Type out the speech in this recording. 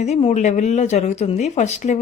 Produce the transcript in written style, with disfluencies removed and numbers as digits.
ఇది 3 లెవెల్లో జరుగుతుంది. First level.